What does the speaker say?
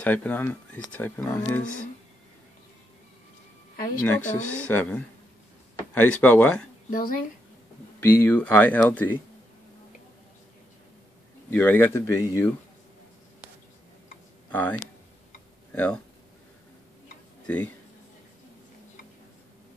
Typing on. He's typing on his Nexus 7. How do you spell what? Building. B-U-I-L-D. You already got the B. U I L D.